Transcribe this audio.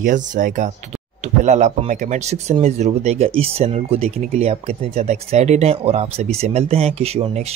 दिया जाएगा। तो फिलहाल आप हमें कमेंट सेक्शन में ज़रूर बताइएगा इस चैनल को देखने के लिए आप कितने ज़्यादा एक्साइटेड हैं। और आप सभी से मिलते हैं किसी और नेक्स्ट।